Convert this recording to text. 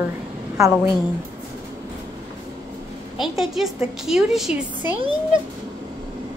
Halloween. Ain't that just the cutest you've seen?